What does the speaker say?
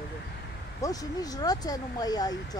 Păi și nici rația nu mai e aici.